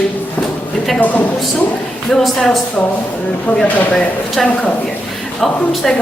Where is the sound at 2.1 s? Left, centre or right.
Centre.